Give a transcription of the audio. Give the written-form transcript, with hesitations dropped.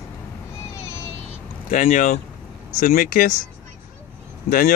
Daniel, send me a kiss. Daniel.